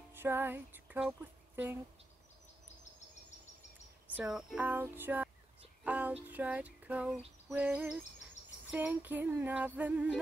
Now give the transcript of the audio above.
Try to cope with things. So I'll try to cope with thinking of another.